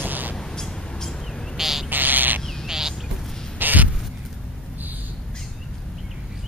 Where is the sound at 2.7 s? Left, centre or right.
Centre.